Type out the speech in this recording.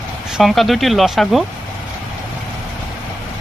সংখ্যা দুইটির লসাগু।